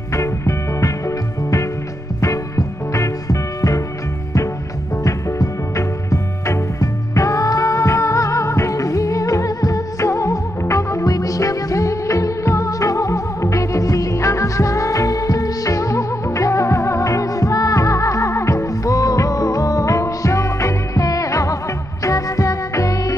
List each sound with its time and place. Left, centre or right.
0.1 s music: left
5.0 s music: left